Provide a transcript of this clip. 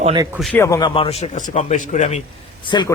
অনেক খুশি এবং মানুষের কাছে কম বেশ করে আমি সেল।